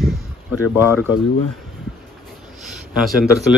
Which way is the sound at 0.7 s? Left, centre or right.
Centre.